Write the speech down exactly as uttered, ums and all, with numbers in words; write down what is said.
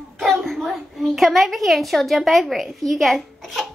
Come with me. Come over here and she'll jump over it if you go. Okay.